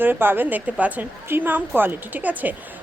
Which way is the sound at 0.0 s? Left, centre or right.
Right.